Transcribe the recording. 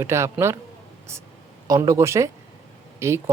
এটা আপনার অন্ডকোষে এই।